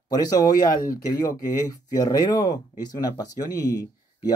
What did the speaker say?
Por eso voy al que digo que es fierrero, es una pasión y